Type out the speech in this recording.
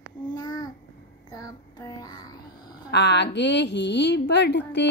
ना घबराए, आगे ही बढ़ते।